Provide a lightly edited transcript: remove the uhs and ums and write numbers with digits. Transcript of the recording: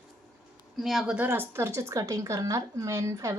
मी अगोदर अस्तरचीच कटिंग करणार, main fabric.